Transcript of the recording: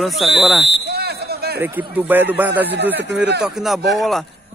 Agora para a equipe do Bahia do Bairro das Indústrias, primeiro toque na bola.